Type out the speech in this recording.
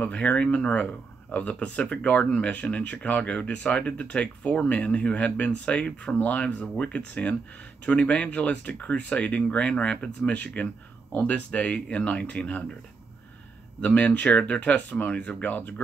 Of Harry Monroe of the Pacific Garden Mission in Chicago decided to take four men who had been saved from lives of wicked sin to an evangelistic crusade in Grand Rapids, Michigan on this day in 1900. The men shared their testimonies of God's